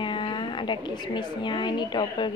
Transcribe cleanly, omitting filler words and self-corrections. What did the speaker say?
Ada kismisnya, ini double.